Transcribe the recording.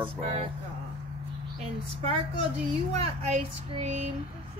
Sparkle. And Sparkle, do you want ice cream?